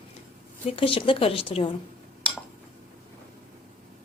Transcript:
Ve kaşıkla karıştırıyorum.